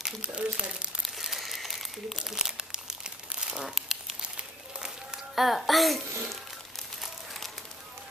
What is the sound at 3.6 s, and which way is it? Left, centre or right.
Crumpling, centre.